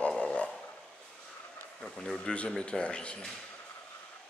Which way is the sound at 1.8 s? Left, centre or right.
Centre.